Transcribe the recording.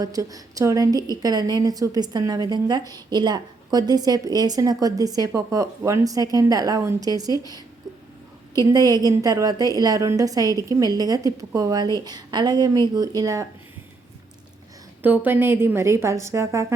చూడండి, ఇక్కడ నేను చూపిస్తున్న విధంగా ఇలా కొద్దిసేపు వేసిన కొద్దిసేపు ఒక 1 సెకండ్ అలా ఉంచేసి కింద వేగిన తర్వాత ఇలా రెండో సైడ్కి మెల్లిగా తిప్పుకోవాలి. అలాగే మీకు ఇలా తోపు అనేది మరీ పలుచగా కాకుండా.